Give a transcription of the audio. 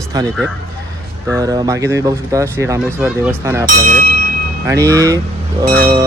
देवस्थान येथे. तर मागे तुम्ही बघू शकता, श्री रामेश्वर देवस्थान आहे आपल्याकडे आणि.